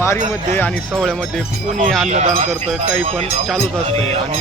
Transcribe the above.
वारीमध्ये आणि सोहळ्यामध्ये कोणी अन्नदान करतं, काही पण चालूच असतंय आणि.